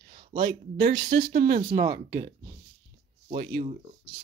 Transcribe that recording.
Like, their system is not good. What you